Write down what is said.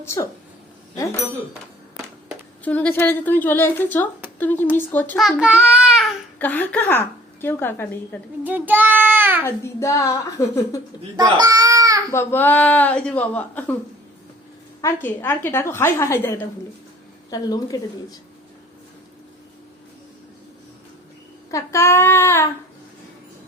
করছো? হ্যাঁ? চুনুকে ছেড়ে যে তুমি চলে এসেছো, তুমি কি মিস করছো চুনুকে? কাকা, কেউ কাকা নেই এখানে। আর দিদা, বাবা, এই যে বাবা। আর কে, আর কে ডাকো? High high high, দেখ এটা ভুলে তার লোম কেটে দিয়েছে। কাকা।